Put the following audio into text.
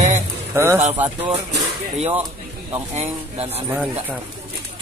Rival Fatur, Rio, Tong Eng, dan Andika. Mantap.